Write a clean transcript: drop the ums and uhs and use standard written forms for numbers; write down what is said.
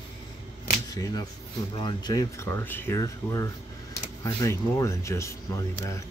I see enough LeBron James cards here where I make more than just money back.